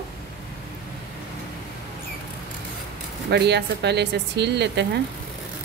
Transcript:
बढ़िया से पहले इसे छील लेते हैं।